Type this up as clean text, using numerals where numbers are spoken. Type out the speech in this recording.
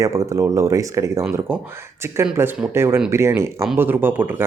பக்கத்தில் உள்ள ஒரு ரைஸ் கடைக்கு தான் வந்திருக்கோம். சிக்கன் ப்ளஸ் முட்டையுடன் பிரியாணி 50 ரூபாய் போட்டிருக்காங்க.